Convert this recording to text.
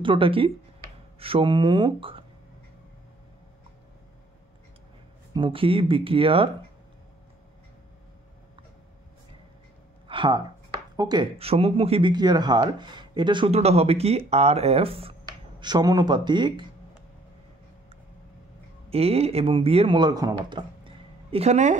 সূত্রটা কি? সম্মুখমুখী বিক্রিয়ার হার। ওকে, সম্মুখমুখী বিক্রিয়ার হার, এটা সূত্রটা হবে কি? RF সমানুপাতিক এ এবং বি এর মোলার ঘনমাত্রা। এখানে